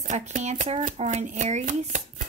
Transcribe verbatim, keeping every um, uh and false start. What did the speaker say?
A Cancer or an Aries.